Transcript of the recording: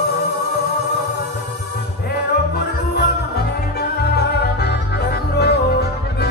Pero por tu amor, morena, te juro.